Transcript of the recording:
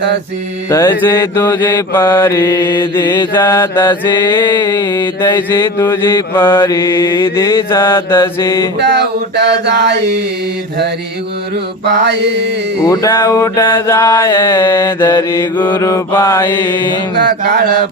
तसे. तैसे तुझे परी दिसतसे, तैसे तुझी परी दिसतसे. उठ उठ जाई धरी गुरु पायी. उठ उठ जाय धरी गुरु पायी. काळ.